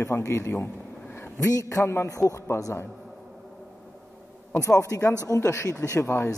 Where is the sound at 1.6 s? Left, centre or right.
Left.